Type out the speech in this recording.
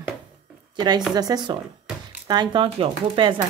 Tirar esses acessórios, tá? Então, aqui, ó, vou pesar.